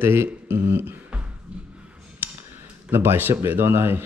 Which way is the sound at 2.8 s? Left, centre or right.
Right.